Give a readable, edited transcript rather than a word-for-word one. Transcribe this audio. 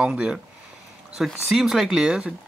There. So it seems like layers. It